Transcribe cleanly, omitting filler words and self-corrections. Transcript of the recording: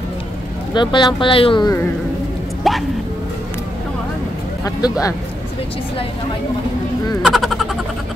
Doon pa lang pala yung hotdog ah. Sweet cheese lang yung nakain ko kanina.